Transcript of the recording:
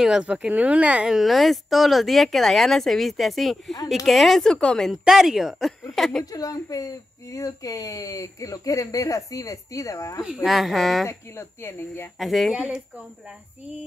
Amigos, porque no es todos los días que Dayana se viste así. Y que dejen su comentario. Porque muchos lo han pedido que lo quieren ver así vestida, ¿va? Pues ahorita aquí lo tienen ya. Así. Ya les complací.